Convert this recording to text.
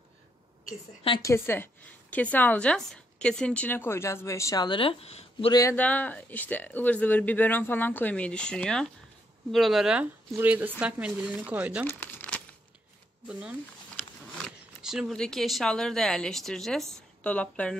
Kese. Ha, kese. Kese alacağız. Kesenin içine koyacağız bu eşyaları. Buraya da işte ıvır zıvır biberon falan koymayı düşünüyor. Buralara, buraya da ıslak mendilini koydum. Bunun. Şimdi buradaki eşyaları da yerleştireceğiz dolaplarına.